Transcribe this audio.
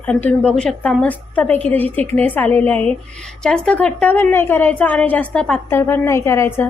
आणि तुम्ही बघू शकता मस्तपैकी त्याची थिकनेस आलेली आहे. जास्त घट्ट पण नाही करायचं आणि जास्त पातळ पण नाही करायचं.